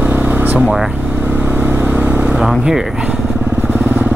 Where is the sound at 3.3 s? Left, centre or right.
Right.